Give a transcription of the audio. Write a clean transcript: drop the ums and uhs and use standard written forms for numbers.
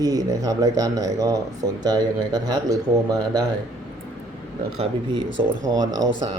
ๆนะครับ รายการไหนก็สนใจยังไงก็ทักหรือโทรมาได้ นะครับพี่ๆโสธรเอา